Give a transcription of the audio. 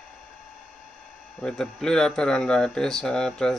With the blue adapter on the eyepiece, press